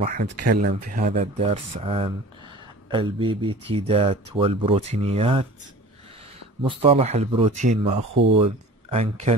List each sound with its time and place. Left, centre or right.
0.0 s speech: right
6.8 s speech: centre